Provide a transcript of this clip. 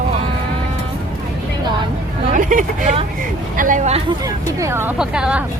นอน นอน อะไรวะ คิดไม่ออก เพราะกะว่า